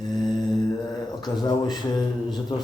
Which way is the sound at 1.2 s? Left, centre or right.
Centre.